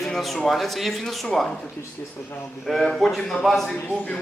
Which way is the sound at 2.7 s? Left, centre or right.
Centre.